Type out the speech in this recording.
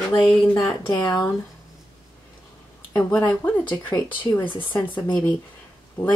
Laying that down. And what I wanted to create too is a sense of maybe